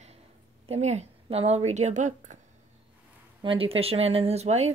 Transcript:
Come here. Mama will read you a book. Want to do Fisherman and His Wife?